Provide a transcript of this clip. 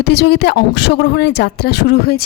প্রতিযোগিতায় অংশগ্রহণের যাত্রা শুরু হয়েছে।